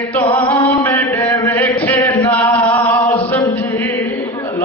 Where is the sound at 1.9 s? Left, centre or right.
Centre.